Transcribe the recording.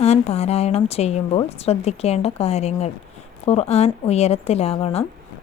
ഖുർആൻ പാരായണം ചെയ്യുമ്പോൾ ശ്രദ്ധിക്കേണ്ട കാര്യങ്ങൾ: ഖുർആൻ ഉയരത്തിലാവണം.